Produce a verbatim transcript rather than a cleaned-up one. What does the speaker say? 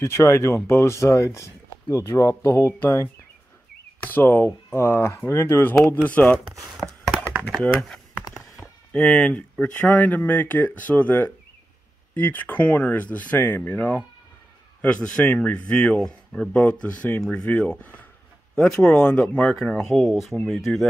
If you try doing both sides, you'll drop the whole thing. So, uh, what we're gonna do is hold this up, okay? And we're trying to make it so that each corner is the same, you know? Has the same reveal, or about the same reveal. That's where we'll end up marking our holes when we do that.